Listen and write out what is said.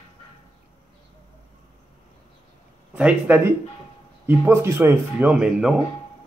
C'est-à-dire, ils pensent qu'ils sont influents, mais non.